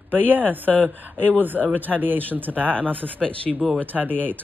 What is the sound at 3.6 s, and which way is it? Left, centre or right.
Speech, left.